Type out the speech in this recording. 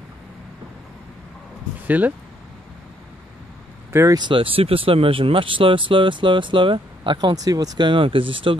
Feel it? Very slow, super slow motion, much slower, slower, slower, slower. I can't see what's going on because he's still